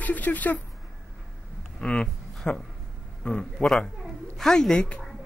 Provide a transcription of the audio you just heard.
شوف شوف شوف. وراه؟ هاي ليك.